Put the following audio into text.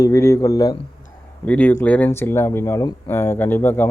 வீடியோக்களில் video clearance இல்லை அப்படின்னாலும் கண்டிப்பாக.